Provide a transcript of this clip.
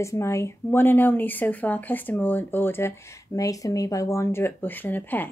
Is my one and only so far custom order made for me by Wanda at Bushel and a Peck.